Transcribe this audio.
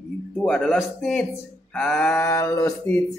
Itu adalah Stitch. Halo Stitch.